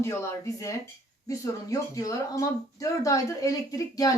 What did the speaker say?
Diyorlar bize. Bir sorun yok diyorlar ama 4 aydır elektrik gelmiyor.